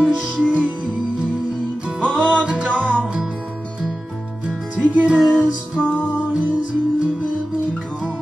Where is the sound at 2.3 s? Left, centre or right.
Right.